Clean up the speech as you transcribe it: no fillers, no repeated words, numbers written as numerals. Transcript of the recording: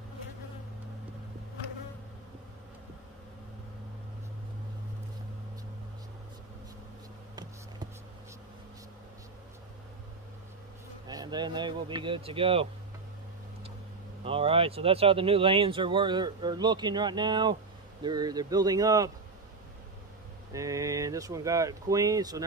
And then they will be good to go. All right, so that's how the new lanes are looking right now. They're building up. And this one got queen, so now.